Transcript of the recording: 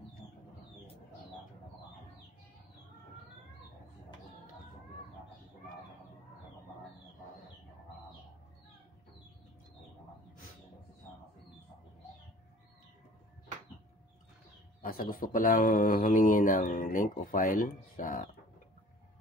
Sa gusto pa lang humingi ng link o file sa